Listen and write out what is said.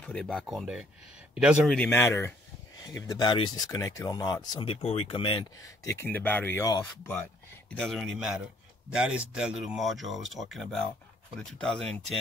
Put it back on there. It doesn't really matter if the battery is disconnected or not. Some people recommend taking the battery off, but it doesn't really matter. That is the little module I was talking about for the 2010.